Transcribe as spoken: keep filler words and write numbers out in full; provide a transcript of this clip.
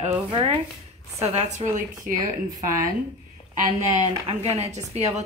Over. So that's really cute and fun. And then I'm gonna just be able